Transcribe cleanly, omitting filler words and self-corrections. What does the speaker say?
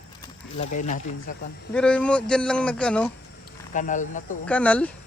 Ilagay natin sa Biruin mo, dyan lang nag ano, kanal na to. Kanal.